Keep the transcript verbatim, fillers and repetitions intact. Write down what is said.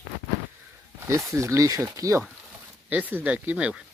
Esses lixos aqui, ó. Esses daqui, meu.